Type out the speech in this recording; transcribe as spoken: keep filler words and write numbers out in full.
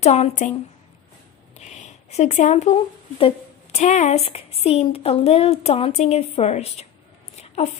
Daunting. So example, the task seemed a little daunting at first. A